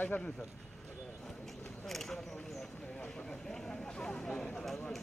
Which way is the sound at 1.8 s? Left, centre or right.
Centre.